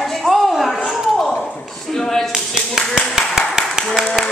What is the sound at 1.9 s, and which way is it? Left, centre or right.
Speech, centre.